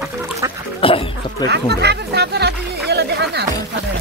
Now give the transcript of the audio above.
सबै।